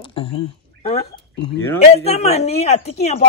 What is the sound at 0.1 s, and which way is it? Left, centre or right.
Speech, centre.